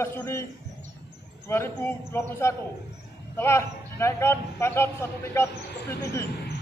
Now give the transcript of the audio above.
Juni 2021 telah dinaikkan pangkat satu tingkat lebih tinggi.